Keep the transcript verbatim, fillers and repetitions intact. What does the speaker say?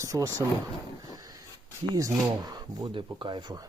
Сосимо. І знов буде по кайфу.